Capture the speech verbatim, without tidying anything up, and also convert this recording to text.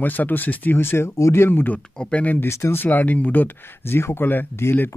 সমস্যাটো সৃষ্টি হৈছে অ' D L মুডত, open and distance learning মুডত যিসকলে D L add.